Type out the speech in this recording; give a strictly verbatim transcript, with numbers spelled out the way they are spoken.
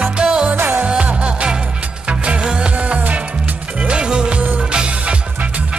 Madonna. Uh, oh.